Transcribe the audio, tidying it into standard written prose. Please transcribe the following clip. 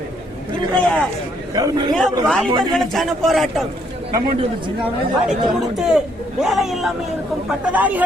இன்றைய இளம் வாலிபர்களுக்கான போராட்டம். படித்து முடித்து வேலை இல்லாமல் இருக்கும் பட்டதாரிகள்.